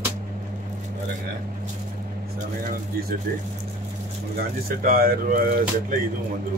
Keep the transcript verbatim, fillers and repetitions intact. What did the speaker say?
பாருங்க, செமையான T shirt. உங்களுக்கு அஞ்சு செட்டு ஆயிரம் ரூபா செட்டில் இதுவும் வந்துடும்.